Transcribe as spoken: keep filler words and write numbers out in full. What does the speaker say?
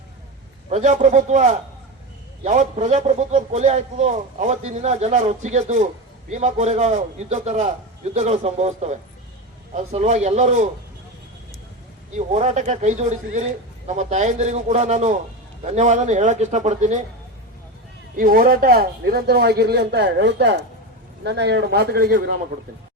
ಪ್ರಜಾಪ್ರಭುತ್ವ ಯಾವತ್ತು ಪ್ರಜಾಪ್ರಭುತ್ವದ ಕೊಲೆ ಆಗ್ತದೋ ಅವತ್ತಿನ ದಿನ ಜನ ರೊಚ್ಚಿಗೆದ್ದು ಭೀಮಾ ಕೋರೆಗಾಂವ್ ಯುದ್ಧ ತರ ಯುದ್ಧಗಳು ಸಂಭವಿಸ್ತವೆ. ಅದ್ರ ಸಲುವಾಗಿ ಎಲ್ಲರೂ ಈ ಹೋರಾಟಕ್ಕೆ ಕೈ ಜೋಡಿಸಿದಿರಿ. ನಮ್ಮ ತಾಯಂದಿರಿಗೂ ಕೂಡ ನಾನು ಧನ್ಯವಾದನ ಹೇಳಕ್ ಇಷ್ಟಪಡ್ತೀನಿ. ಈ ಹೋರಾಟ ನಿರಂತರವಾಗಿರ್ಲಿ ಅಂತ ಹೇಳ್ತಾ ನನ್ನ ಎರಡು ಮಾತುಗಳಿಗೆ ವಿರಾಮ ಕೊಡ್ತೀನಿ.